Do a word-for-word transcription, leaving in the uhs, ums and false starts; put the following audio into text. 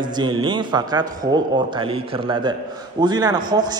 Раздельный, faqat xoll orqali kiriladi. O'zinglarni xohish.